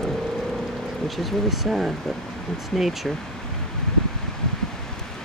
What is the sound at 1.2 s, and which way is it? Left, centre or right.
Speech, centre.